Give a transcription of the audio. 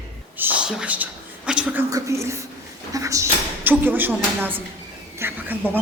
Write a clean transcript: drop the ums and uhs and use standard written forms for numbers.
Şş, yavaşça. Aç bakalım kapıyı Elif. Yavaş. Çok yavaş olman lazım. Gel bakalım, baban.